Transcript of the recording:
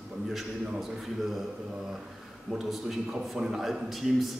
Bei mir schweben da noch so viele Mottos durch den Kopf von den alten Teams.